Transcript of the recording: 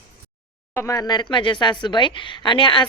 मारणार आहेत माझ्या सासूबाई. आणि आज.